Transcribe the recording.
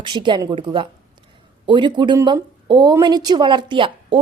ഭക്ഷിക്കാൻ കൊടുക്കുക. ഒരു കുടുംബം ഓമനിച്ചു വളർത്തിയ.